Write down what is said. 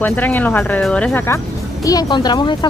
Encuentran en los alrededores de acá y encontramos esta